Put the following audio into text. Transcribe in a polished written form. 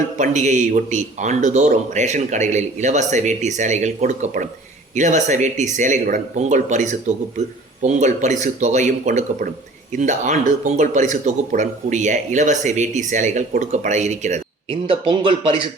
பண்டிகையை ஒட்டி ஆண்டுதோறும் ரேஷன் கடைகளில் இலவச வேட்டி சேலைகள் கொடுக்கப்படும். இலவச வேட்டி சேலைகளுடன் பொங்கல் பரிசு தொகுப்பு, பொங்கல் பரிசு தொகையும் கொடுக்கப்படும். இந்த ஆண்டு பொங்கல் பரிசு தொகுப்புடன் கூடிய இலவச வேட்டி சேலைகள் கொடுக்கப்பட இருக்கிறது. இந்த பொங்கல் பரிசு.